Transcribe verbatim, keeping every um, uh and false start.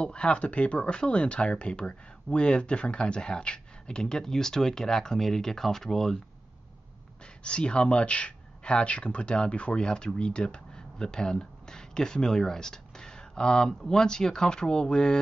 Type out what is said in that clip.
Half the paper or fill the entire paper with different kinds of hatch. Again, get used to it, get acclimated, get comfortable, see how much hatch you can put down before you have to re-dip the pen. Get familiarized. Um, once you're comfortable with